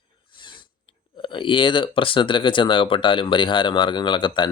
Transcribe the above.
ഏത് പ്രശ്നത്തിലൊക്കെ ചെന്നകപ്പെട്ടാലും പരിഹാര മാർഗങ്ങളൊക്കെ തന്നെ.